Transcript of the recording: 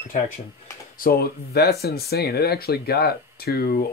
Protection. So that's insane. It actually got to